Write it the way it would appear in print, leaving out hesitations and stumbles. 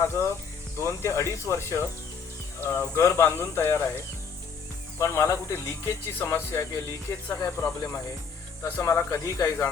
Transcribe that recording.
माझं 2 ते 2.5 वर्ष घर बांधून तयार आहे, पण मला कुठे लिकेजची समस्या किंवा लिकेजचा काय प्रॉब्लेम आहे तसं मला कधीही काही.